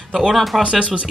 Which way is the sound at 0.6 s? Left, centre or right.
Right.